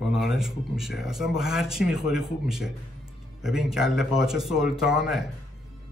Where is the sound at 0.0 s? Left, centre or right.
Centre.